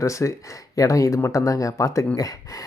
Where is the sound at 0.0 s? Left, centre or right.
Left.